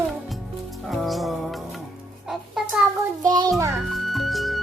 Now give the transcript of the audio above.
ও। একটা কাগজ দেয় না।